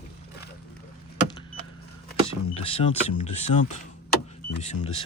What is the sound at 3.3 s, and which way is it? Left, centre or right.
Speech, centre.